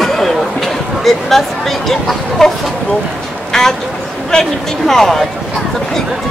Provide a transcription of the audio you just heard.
It must be impossible and incredibly hard for people to